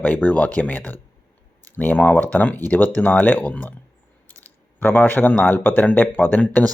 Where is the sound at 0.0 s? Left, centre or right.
Left.